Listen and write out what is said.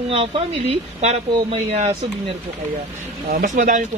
family para po may souvenir po kayo. Mas madami po.